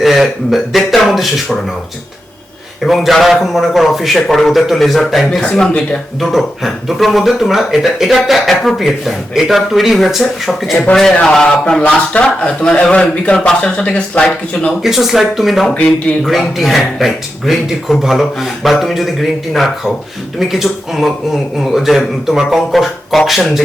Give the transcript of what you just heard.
1:30টার মধ্যে শেষ করে নেওয়া উচিত। এবং যারা এখন মনে করো অফিসে করে, ওদের তো laser time. Maximum 2টা। দুটো, হ্যাঁ, দুটোর মধ্যে তোমরা এটা এটা একটা অ্যাপ্রোপ্রিয়েট টাইম, এটা তৈরি হয়েছে সবকিছু। এরপরে আপনার লাঞ্চটা তোমার এবার বিকাল 5টা থেকে স্লাইড কিছু নাও। কিছু স্লাইড তুমি নাও। Green tea। Green tea, হ্যাঁ, right, green tea খুব ভালো। বা তুমি যদি গ্রিন টি না খাও, তুমি কিছু যে তোমার কনকশন।